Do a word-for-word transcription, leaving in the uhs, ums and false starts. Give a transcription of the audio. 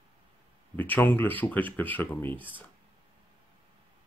By ciągle szukać pierwszego miejsca.